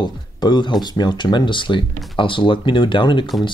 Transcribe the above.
Both helps me out tremendously. Also let me know down in the comments.